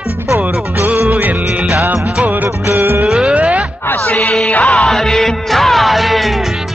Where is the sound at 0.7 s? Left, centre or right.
Right.